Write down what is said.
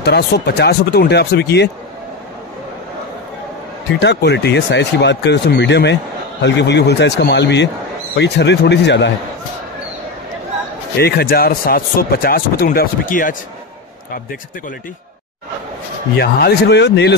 1750 रुपये तो कुंटल आपसे बिकी है। ठीक ठाक क्वालिटी है। साइज की बात करें तो मीडियम है, हल्की फुल्की फुल साइज का माल भी है, बाकी छर्री थोड़ी सी ज़्यादा है। 1750 रुपये तो कुंटल आपसे बिकी है आज। आप देख सकते हैं क्वालिटी। यहाँ देख सकते हो नई।